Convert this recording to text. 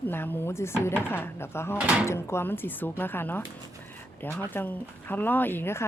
หน้าหมูซื่อๆเด้อค่ะ แล้วก็เฮาอบจนกว่ามันสิสุกนะคะเนาะ เดี๋ยวเฮาจังเฮารออีกเด้อค่ะ